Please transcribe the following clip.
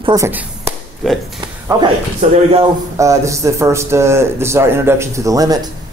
Perfect. Good. Okay, so there we go. This is the first. This is our introduction to the limit.